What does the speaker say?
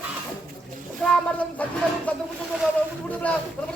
சுக்லாம்பரதம் சசிவர்ணம்.